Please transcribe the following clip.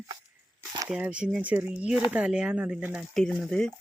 അത്യാവശ്യം ഞാൻ ചെറിയൊരു തലയാണ് അതിന്റെ നട്ടിരുന്നത്.